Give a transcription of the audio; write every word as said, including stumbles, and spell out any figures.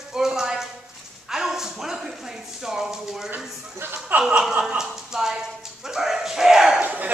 Or like, I don't want to quit playing Star Wars. Or like, what if I don't care?